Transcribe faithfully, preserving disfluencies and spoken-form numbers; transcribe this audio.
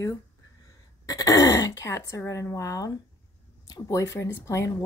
Cats are running wild. Boyfriend is playing.